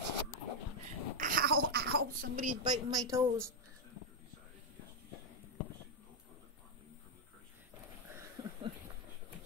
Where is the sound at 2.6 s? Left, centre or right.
Centre.